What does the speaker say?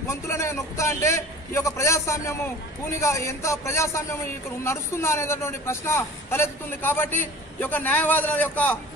గొంతులనే నొక్కుతా అంటే ఈ యొక్క ప్రజాస్వామ్యము కూనిగా ఎంత ప్రజాస్వామ్యము ఇక్కడ నడుస్తుందా అనేటటువంటి ప్రశ్న తలెత్తుతుంది. కాబట్టి ఈ యొక్క న్యాయవాదుల యొక్క